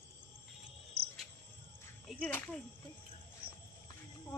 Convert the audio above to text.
এই যে দেখো, এই দিকটায়।